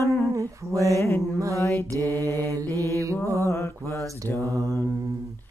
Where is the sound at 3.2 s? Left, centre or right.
Right.